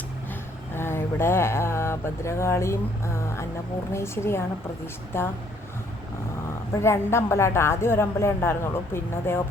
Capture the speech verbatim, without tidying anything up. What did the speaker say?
ഇവിടെ ഭദ്രകാളിയും അന്നപൂർണേശ്വരിയാണ് പ്രതിഷ്ഠ. അപ്പം രണ്ടമ്പലമായിട്ട്, ആദ്യം ഒരമ്പലമേ ഉണ്ടായിരുന്നുള്ളൂ, പിന്നെ ദേവ.